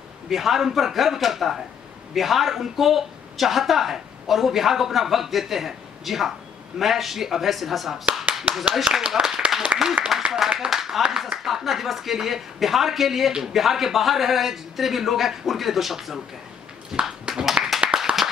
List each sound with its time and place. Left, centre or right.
0.3 s speech: centre
8.5 s speech: right
9.0 s speech: centre
9.7 s speech: right
10.1 s speech: centre
17.3 s clapping: centre